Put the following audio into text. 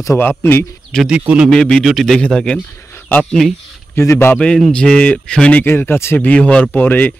অথবা আপনি যদি কোনো মেয়ে ভিডিওটি দেখে থাকেন, আপনি যদি ভাবেন যে সৈনিকের কাছে বিয়ে হওয়ার পরে